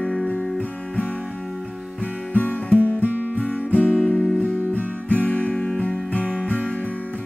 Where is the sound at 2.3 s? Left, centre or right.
Left.